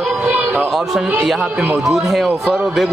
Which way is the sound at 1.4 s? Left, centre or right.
Centre.